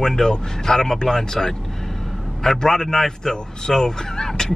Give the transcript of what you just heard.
Window out of my blind side. I brought a knife though, so.